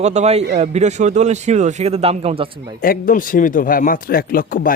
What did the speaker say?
কথা ভাই, ভিডিও শুরুতে বললেন সীমিত, সেক্ষেত্রে দাম কেমন চাচ্ছেন ভাই? একদম সীমিত ভাই, মাত্র 1,22,000।